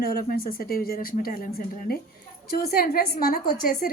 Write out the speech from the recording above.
Development society Vijayalakshmi tailoring centre అండి. చూసేయండి friends, మనకు వచ్చేసి.